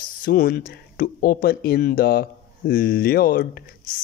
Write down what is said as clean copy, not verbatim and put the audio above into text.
Soon to open in the Lloyd.